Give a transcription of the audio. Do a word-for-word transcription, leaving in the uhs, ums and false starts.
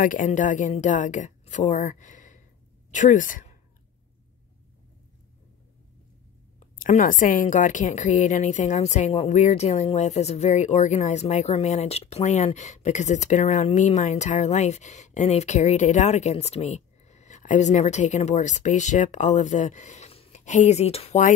And dug and dug for truth. I'm not saying God can't create anything. I'm saying what we're dealing with is a very organized, micromanaged plan because it's been around me my entire life and they've carried it out against me. I was never taken aboard a spaceship. All of the hazy twilight.